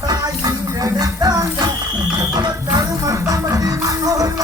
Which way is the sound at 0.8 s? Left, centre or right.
Right.